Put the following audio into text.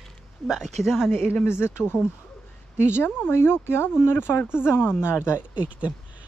Belki de hani elimizde tohum diyeceğim ama yok ya, bunları farklı zamanlarda ektim.